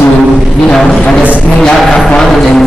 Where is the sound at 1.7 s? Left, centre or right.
Centre.